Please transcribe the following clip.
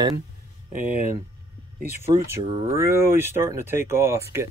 And these fruits are really starting to take off, getting